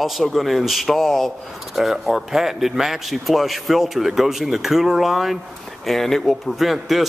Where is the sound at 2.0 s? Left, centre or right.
Centre.